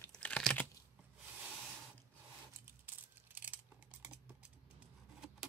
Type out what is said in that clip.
(no speech)